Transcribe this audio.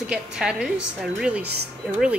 To get tattoos, they're really, really.